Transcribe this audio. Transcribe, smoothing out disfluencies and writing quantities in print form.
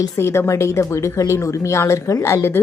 சேதமடைந்த வீடுகளின் உரிமையாளர்கள் அல்லது